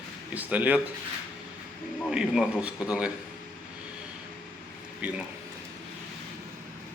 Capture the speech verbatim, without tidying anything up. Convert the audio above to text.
Пістолет. Ну і в нагрузку дали піну.